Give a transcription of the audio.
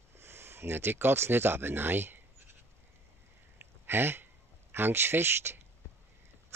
Na, dort geht's nicht runter, nein. Hä? Hängst fest?